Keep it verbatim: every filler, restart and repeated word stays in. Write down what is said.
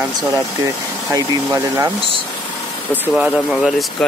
और आपके high beam वाले लैम्प्स। उसके बाद हम अगर इसका।